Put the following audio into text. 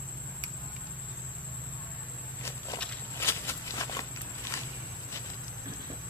(no speech)